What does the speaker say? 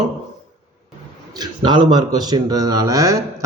4 mark கொஸ்டின்றதுனால.